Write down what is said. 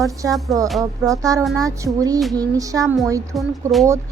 চর্চা, প্রতারণা, চুরি, হিংসা, মৈথুন, ক্রোধ।